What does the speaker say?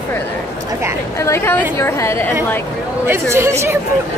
Further. Okay. I like how it's your head and like it's just your.